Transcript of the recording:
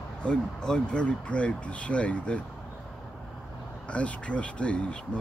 I'm very proud to say that as trustees,